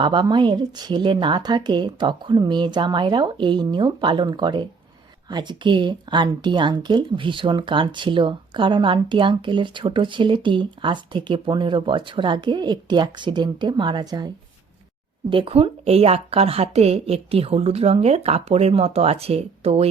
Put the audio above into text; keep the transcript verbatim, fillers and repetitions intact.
বাবা মায়ের ছেলে না থাকে, তখন মেয়ে জামাইরাও এই নিয়ম পালন করে। আজকে আন্টি আঙ্কেল ভীষণ কাঁদছিল, কারণ আন্টি আঙ্কেলের ছোট ছেলেটি আজ থেকে পনেরো বছর আগে একটি অ্যাক্সিডেন্টে মারা যায়। দেখুন, এই আক্কার হাতে একটি হলুদ রঙের কাপড়ের মতো আছে, তো ওই।